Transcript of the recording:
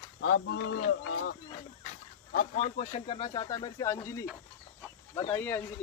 अब कौन क्वेश्चन करना चाहता है मेरे से? अंजलि, बताइए अंजलि।